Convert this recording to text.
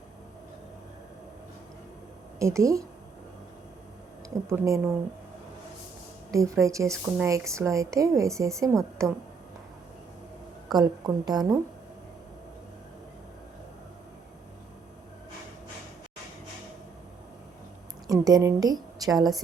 ఇది ఇప్పుడు నేను డీప్ ఫ్రై చేసుకున్న ఎగ్స్లో అయితే వేసేసి మొత్తం కలుపుకుంటాను. ఇంతేనండి, చాలా.